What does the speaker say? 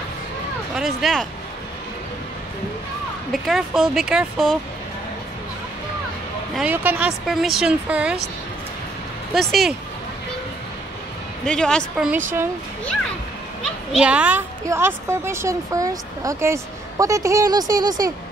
What is that? Be careful, be careful. Now you can ask permission first. Lucy, did you ask permission? Yeah. Yeah? You ask permission first. Okay. Put it here, Lucy, Lucy.